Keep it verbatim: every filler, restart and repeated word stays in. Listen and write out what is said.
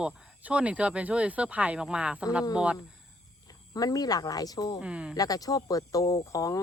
โชว์นี่ถือว่าเป็นโชว์ที่เซอร์ไพรส์มากๆสำหรับบอส มันมีหลากหลายโชว์ อืม แล้วก็โชว์เปิดโตของ